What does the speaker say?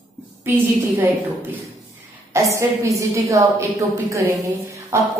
PGT का एक topic, estate PGT का एक टॉपिक करेंगे। आपको।